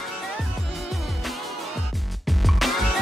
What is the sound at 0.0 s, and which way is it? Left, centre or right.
Music, centre.